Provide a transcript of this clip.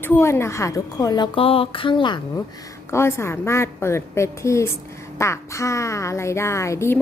ถ้วนนะคะทุกคนแล้วก็ข้างหลังก็สามารถเปิดเป็นที่ตากผ้าอะไรได้ดี